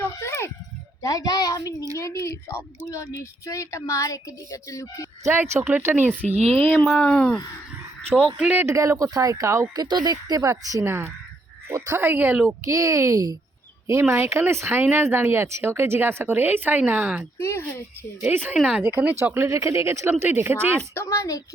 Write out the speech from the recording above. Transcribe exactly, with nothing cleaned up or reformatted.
Chocolate যাই যাই, আমি নিয়ে নি সবগুলো। নিশ্চয়ই এটা মা রেখে দিয়ে গেছে লুকিয়ে। যাই, চকলেটটা নিয়েছি। এ মা, চকলেট গেল কোথায়? কাউকে তো দেখতে পাচ্ছি না, কোথায় গেল কে? এ মা, এখানে সাইনাস দাঁড়িয়ে আছে, ওকে জিজ্ঞাসা করে। এই সাইনাস, কি হয়েছে? এই সাইনাস, এখানে চকলেট রেখে দিয়ে গেছিলাম, তুই দেখেছিস? তোমার।